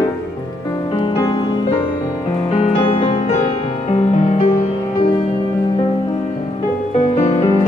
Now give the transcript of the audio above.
(no speech)